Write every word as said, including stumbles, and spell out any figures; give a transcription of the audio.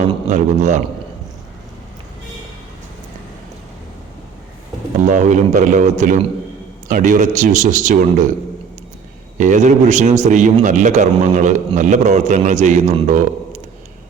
നൽകുന്നതാണ്. അള്ളാഹുവിലും പരലോകത്തിലും അടിയുറച്ച് വിശ്വസിച്ചുകൊണ്ട് ഏതൊരു പുരുഷനും സ്ത്രീയും നല്ല കർമ്മങ്ങൾ, നല്ല പ്രവർത്തനങ്ങൾ ചെയ്യുന്നുണ്ടോ.